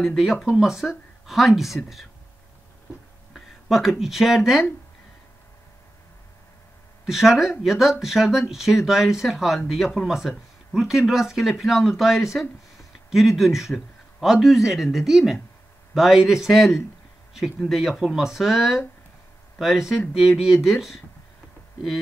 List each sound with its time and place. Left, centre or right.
0.0 s speech: centre
3.6 s speech: centre
7.1 s speech: centre